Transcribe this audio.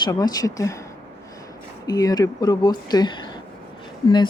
Бачите, і роботи не.